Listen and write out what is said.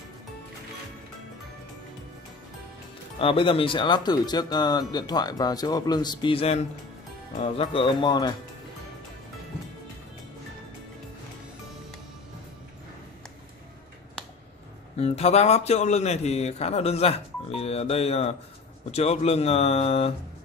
Bây giờ mình sẽ lắp thử chiếc điện thoại vào chiếc ốp lưng Spigen Rugged Armor này. Thao tác lắp chiếc ốp lưng này thì khá là đơn giản, vì đây là một chiếc ốp lưng.